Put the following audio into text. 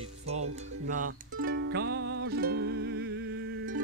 Bitwą na każdy.